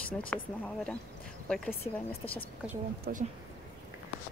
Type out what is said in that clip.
Честно говоря. Ой, красивое место, сейчас покажу вам тоже.